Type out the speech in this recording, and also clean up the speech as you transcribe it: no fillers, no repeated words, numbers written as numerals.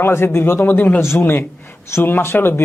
বাংলাদেশের দীর্ঘতম দিন হলো জুনে, জুন মাসে হলো।